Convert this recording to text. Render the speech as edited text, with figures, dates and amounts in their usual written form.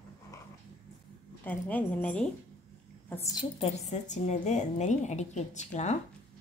பாருங்கள், இந்த மாதிரி ஃபஸ்ட்டு பெருசு சின்னது அது மாதிரி அடுக்கி வச்சுக்கலாம்.